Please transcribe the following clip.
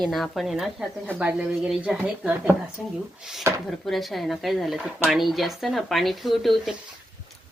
ना आपण आहे ना आता ह्या बादल्या वगैरे ज्या आहेत ना त्या घासून घेऊ. भरपूर अशा आहे ना, काय झालं ते पाणी जास्त ना, पाणी ठेवू ठेवू ते.